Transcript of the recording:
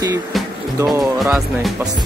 До разных.